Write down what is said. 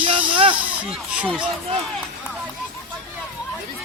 Чуть-чуть.